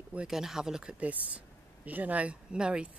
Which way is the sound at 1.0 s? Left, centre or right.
Right.